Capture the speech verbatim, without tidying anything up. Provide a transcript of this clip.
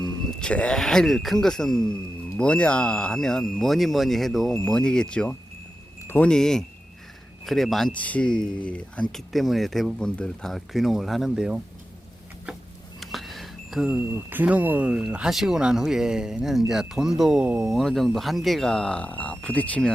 제일 큰 것은 뭐냐 하면 뭐니 뭐니 해도 머니겠죠. 돈이 그래 많지 않기 때문에 대부분들 다 귀농을 하는데요. 그 귀농을 하시고 난 후에는 이제 돈도 어느 정도 한계가 부딪히면.